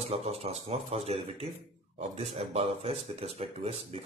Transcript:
Laplace transform of first derivative of this f bar of s with respect to s.